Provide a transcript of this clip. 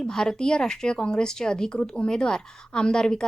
भारतीय राष्ट्रीय काँग्रेसचे अधिकृत उमेदवार आमदार विकास.